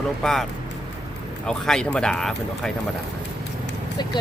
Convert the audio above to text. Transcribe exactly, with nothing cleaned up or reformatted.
น้องป้า เอาไข่ธรรมดาเพิ่นเอาไข่ธรรมดา ใส่เกลือ